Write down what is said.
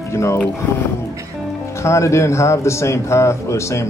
You know, who kind of didn't have the same path or the same